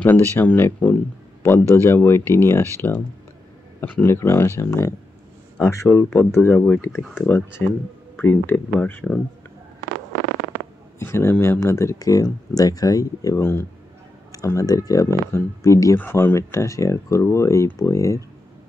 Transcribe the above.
আপনাদের সামনে এখন পদ্মজা বইটি নিয়ে আসলাম। আপনারা এখন আমার সামনে আসল পদ্মজা বইটি দেখতে পাচ্ছেন, প্রিন্টেড ভার্সন। এখানে আমি আপনাদেরকে দেখাই এবং আমাদেরকে আমি এখন পিডিএফ ফরম্যাটটা শেয়ার করব এই বইয়ের।